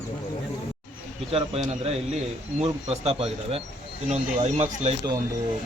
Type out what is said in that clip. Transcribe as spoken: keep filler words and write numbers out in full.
ವಿಚಾರಪ್ಪ ಏನಂದರೆ, ಇಲ್ಲಿ ಮೂರು ಪ್ರಸ್ತಾಪ ಆಗಿದ್ದಾವೆ. ಇನ್ನೊಂದು ಐಮಾಕ್ಸ್ ಲೈಟು ಒಂದು.